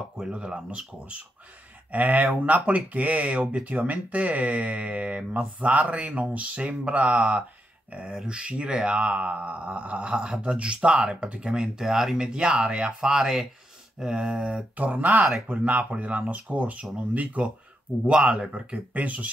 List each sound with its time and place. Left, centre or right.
0.3 s speech: right
1.9 s speech: right
8.1 s speech: centre
10.1 s speech: centre
14.8 s speech: right
18.0 s speech: centre